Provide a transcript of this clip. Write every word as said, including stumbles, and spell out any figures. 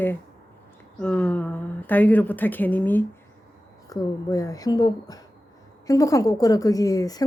어, 다육이를 부탁해 님이 그 뭐야 행복 행복한 꽃걸어 거기.